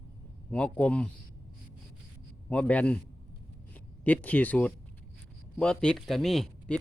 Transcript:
หัวกลม หัวแบน ติดขี้สูตร บ่ติดก็มีติด